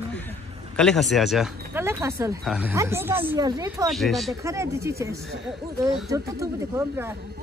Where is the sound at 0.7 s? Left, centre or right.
Centre.